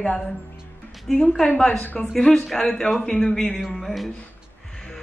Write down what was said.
Obrigada. Digam-me cá em baixo se conseguiram chegar até ao fim do vídeo, mas...